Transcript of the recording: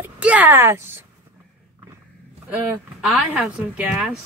Gas! I have some gas.